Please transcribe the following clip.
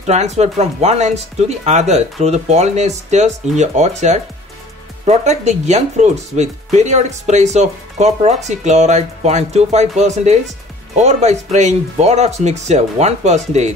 Transferred from one end to the other through the pollinators in your orchard. Protect the young fruits with periodic sprays of copper oxychloride 0.25% or by spraying Bordeaux mixture 1%.